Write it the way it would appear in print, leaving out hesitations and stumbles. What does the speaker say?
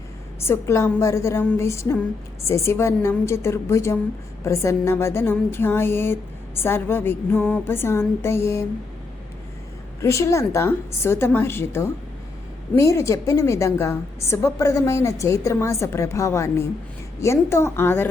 శుక్లాంబరధరం విష్ణుం శశివర్ణం చతుర్భుజం ప్రసన్నవదనం ధ్యాయేత్ సర్వవిఘ్నోపశాంతయే. ఋషులంతా సూత మహర్షితో, మీరు చెప్పిన విధంగా శుభప్రదమైన చైత్రమాస ప్రభావాన్ని ఎంతో ఆదర.